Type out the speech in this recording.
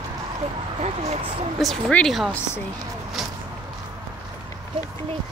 It's really hard to see. Hopefully.